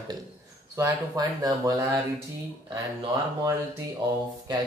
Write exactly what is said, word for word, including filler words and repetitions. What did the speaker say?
So I have to find the molarity and normality of calcium.